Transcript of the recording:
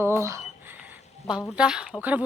তো বাবুটা ওখানে।